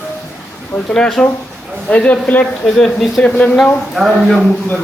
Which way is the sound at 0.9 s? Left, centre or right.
Centre.